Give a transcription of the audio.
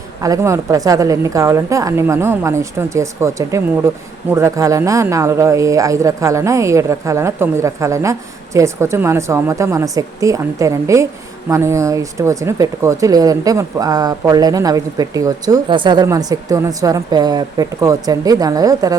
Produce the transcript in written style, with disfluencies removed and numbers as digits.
అలాగే మన ప్రసాదాలు ఎన్ని కావాలంటే అన్ని మనం మన ఇష్టం చేసుకోవచ్చు. అంటే మూడు రకాలైన, 4, 5 రకాలైన, 7 రకాలైన, 9 రకాలైన చేసుకోవచ్చు. మన స్తోమత మన శక్తి అంతేనండి. మన ఇష్టం వచ్చిన పెట్టుకోవచ్చు. లేదంటే మన పొళ్ళైనా నైవేద్యం పెట్టవచ్చు. ప్రసాదాలు మన శక్తి అనుసారం పెట్టుకోవచ్చండి. దానిలో తర్వాత.